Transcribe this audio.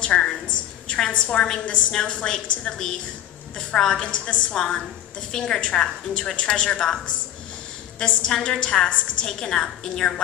Turns, transforming the snowflake to the leaf, the frog into the swan, the finger trap into a treasure box. This tender task taken up in your